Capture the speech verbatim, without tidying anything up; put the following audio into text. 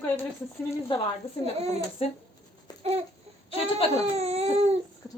Koyabilirsin. Simimiz de vardı. Sim de katabilirsin. Şöyle tut bakalım. Tut. Sıkı tut.